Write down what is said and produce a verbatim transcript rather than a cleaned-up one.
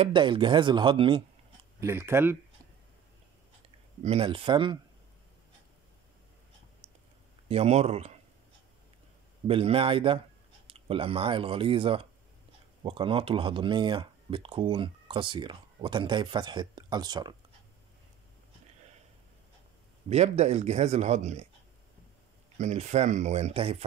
يبدأ الجهاز الهضمي للكلب من الفم، يمر بالمعدة والأمعاء الغليظة، وقناته الهضمية بتكون قصيرة وتنتهي بفتحة الشرج. بيبدأ الجهاز الهضمي من الفم وينتهي.